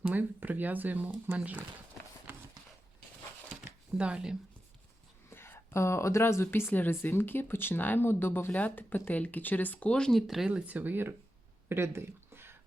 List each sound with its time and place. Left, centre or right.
0.0 s speech: right
3.6 s a sound: centre
5.3 s speech: left
9.9 s speech: centre
10.5 s speech: right
11.7 s a sound: right